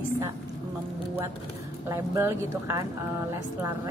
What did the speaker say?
Bisa membuat label gitu kan, Leslar.